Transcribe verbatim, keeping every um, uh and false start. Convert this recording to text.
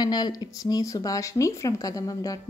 Channel. It's me Subhashini from Kadambam dot.